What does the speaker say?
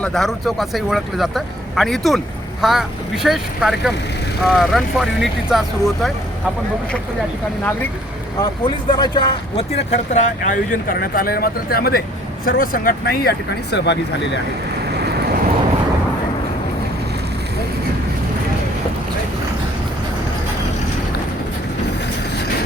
धारूर चौक असंही ओळखलं जातं आणि इथून हा विशेष कार्यक्रम रन फॉर युनिटीचा सुरू होतो आहे. आपण बघू शकतो या ठिकाणी नागरिक, पोलीस दलाच्या वतीनं खरं तर आयोजन करण्यात आलं आहे, मात्र त्यामध्ये सर्व संघटनाही या ठिकाणी सहभागी झालेल्या आहेत.